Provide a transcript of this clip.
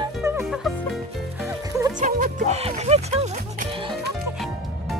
くのちゃん待って、くのちゃん待って。